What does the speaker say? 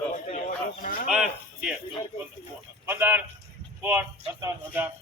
12, 13, 14, 15, 15, 16, 17, 18.